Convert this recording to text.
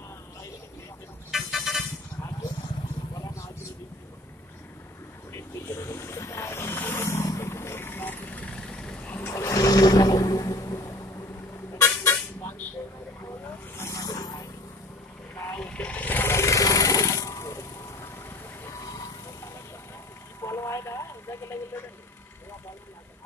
పొలం ఆయన ఇందాక వెళ్ళాడండి.